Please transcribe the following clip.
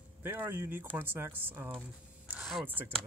They are unique corn snacks. I would stick to